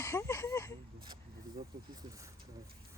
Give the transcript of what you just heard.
Zato.